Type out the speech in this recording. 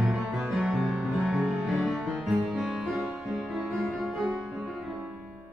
(no speech)